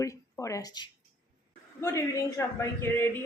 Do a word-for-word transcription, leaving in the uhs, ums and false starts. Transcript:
পরে আসছি। Good evening সবাইকে, রেডি।